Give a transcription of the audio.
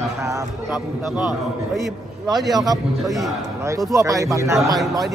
ครับ ครับแล้วก็เก้าอี้100เดียวครับเก้าอี้ทั่วๆไปบัตรทั่วไป100